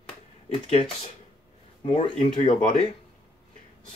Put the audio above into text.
It gets more into your body.